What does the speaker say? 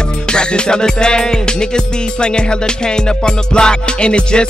Rap is hella thing. Niggas be slanging hella cane up on the block, and it just